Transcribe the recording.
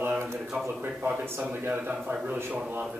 11, hit a couple of quick buckets, suddenly got it down 5, really showing a lot of